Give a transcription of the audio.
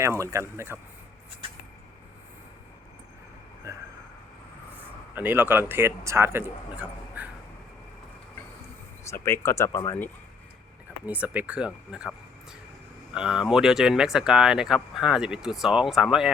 แอมป์เหมือนกันนะครับ อันนี้เรากำลัง test ชาร์จกันอยู่นะครับ สเปคก็จะประมาณนี้ นะครับนี่สเปคเครื่องนะครับ โมเดลจะเป็น Max Sky นะครับ 51.2 300